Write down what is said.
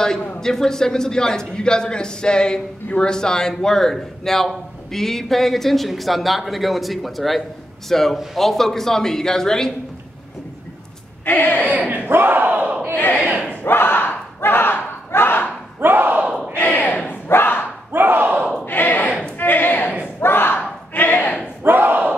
Different segments of the audience, and you guys are going to say your assigned word. Now, be paying attention because I'm not going to go in sequence, all right? So, all focus on me. You guys ready? And roll! And rock, rock, rock, roll, and rock, roll, and rock, and roll.